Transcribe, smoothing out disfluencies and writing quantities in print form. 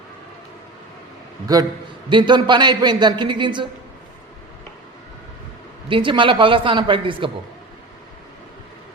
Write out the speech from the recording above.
Good. దీంతో పని అయిపోయింది. దాని కిందికి దించు. దించి మళ్ళీ పదల స్థానం పైకి తీసుకుపో.